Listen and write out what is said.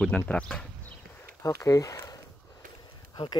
Ng truck. Okay. Okay.